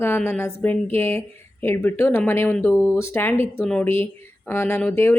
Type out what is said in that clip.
ನನ್ನ ಹಸ್ಬೆಂಡ್ಗೆ ಹೇಳಿಬಿಟ್ಟು ನಮ್ಮನೆ ಒಂದು ಸ್ಟ್ಯಾಂಡ್ ಇತ್ತು ನೋಡಿ, ನಾನು ದೇವ್ರಿಗೆ.